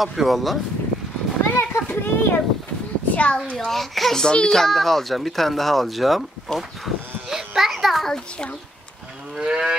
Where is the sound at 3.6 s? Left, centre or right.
Centre.